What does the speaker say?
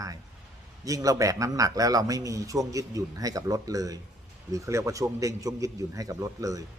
ยิ่งเราแบกน้ำหนักแล้วเราไม่มีช่วงยืดหยุ่นให้กับรถเลย หรือเขาเรียกว่าช่วงเด้งช่วงยืดหยุ่นให้กับรถเลย